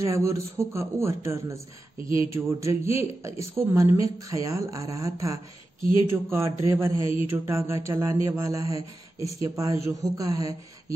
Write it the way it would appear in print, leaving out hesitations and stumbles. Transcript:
Driver's hookah overturns. ये इसको मन में ख्याल आ रहा था कि ये जो कार ड्राइवर है, ये जो टांगा चलाने वाला है, इसके पास जो हुक्का है।